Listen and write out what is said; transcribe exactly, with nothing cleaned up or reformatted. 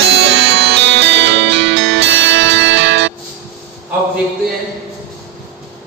अब देखते हैं।